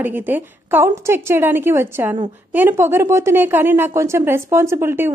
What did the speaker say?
అడిగితే count check చేయడానికి వచ్చాను. నేను పొగరబోతునే కానీ నాకు కొంచెం రెస్పాన్సిబిలిటీ.